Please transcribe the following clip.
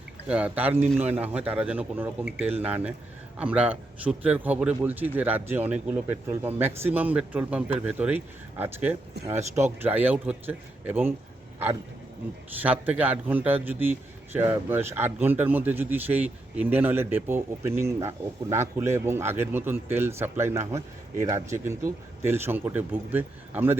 তার নির্ণয় না হয়, তারা যেন কোনো রকম তেল না নেয়। আমরা সূত্রের খবরে বলছি যে রাজ্যে অনেকগুলো petrol pump, maximum petrol পাম্পের ভেতরেই আজকে stock dry out হচ্ছে এবং আর 7 থেকে 8 ঘন্টা যদি, 8 ঘন্টার মধ্যে যদি সেই ইন্ডিয়ান অয়েলের ডেপো ওপেনিং না খুলে এবং আগের মতন তেল সাপ্লাই না হয়, এই রাজ্যে কিন্তু তেল সংকটে ভুগবে। আমরা।